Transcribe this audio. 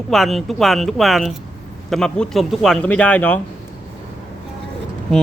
ทุกวันทุกวันทุกวัน จะมาพูดชมทุกวันก็ไม่ได้เนาะ